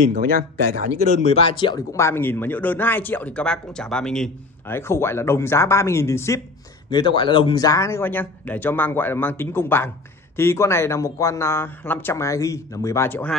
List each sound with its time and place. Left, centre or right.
0.1 s speech: right
1.1 s speech: left; by 13.4 s centre